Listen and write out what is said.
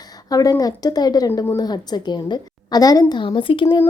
അവിടെ അങ്ങ് അറ്റത്തായിട്ട് 2-3 ഹട്ട്സൊക്കെ ഉണ്ട്. അതാരും താമസിക്കുന്നതൊന്നും.